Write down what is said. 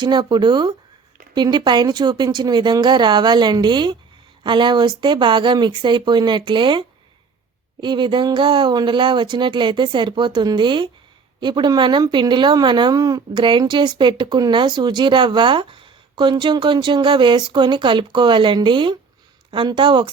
వచ్చినప్పుడు పిండి పైన చూపించిన విధంగా రావాలండి. అలా వస్తే బాగా మిక్స్ అయిపోయినట్లే. ఈ విధంగా ఉండలా వచ్చినట్లయితే సరిపోతుంది. ఇప్పుడు మనం పిండిలో మనం గ్రైండ్ చేసి పెట్టుకున్న సూజీ రవ్వ కొంచెం కొంచెంగా వేసుకొని కలుపుకోవాలండి. అంతా.